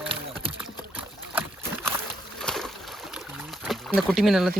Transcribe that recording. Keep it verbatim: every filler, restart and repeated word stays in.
இந்த குட்டி மீன் எல்லாத்தையும்.